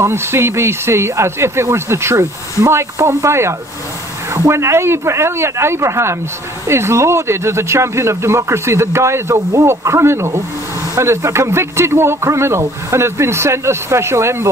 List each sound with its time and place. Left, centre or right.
0.0 s speech: right